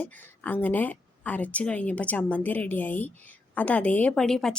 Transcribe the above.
അങ്ങനെ അരച്ച് കഴിഞ്ഞപ്പോൾ ചമ്മന്തി റെഡിയായി. അത് അതേപടി.